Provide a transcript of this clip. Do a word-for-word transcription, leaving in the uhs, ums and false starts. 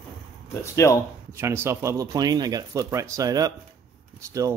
But still, it's trying to self-level the plane. I got it flipped right side up. It's still